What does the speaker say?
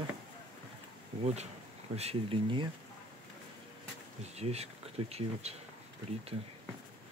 Вот по всей длине здесь как такие вот плиты.